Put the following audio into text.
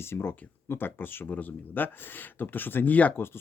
років. Ну так, просто щоб ви розуміли, да? Тобто, що це ніякого стосунку.